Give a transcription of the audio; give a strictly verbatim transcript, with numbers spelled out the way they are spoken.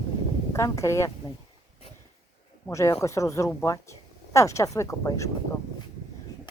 Конкретний. Може, якось розрубати. Та зараз викопаєш потім.